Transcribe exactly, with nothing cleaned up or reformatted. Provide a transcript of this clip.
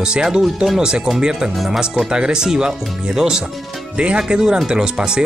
Sea adulto no se convierta en una mascota agresiva o miedosa. Deja que durante los paseos